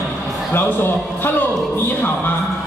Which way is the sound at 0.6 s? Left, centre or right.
Left.